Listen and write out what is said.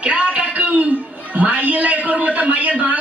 কে কাকু মাইয়ে লাই করবো তা মাইয়ের।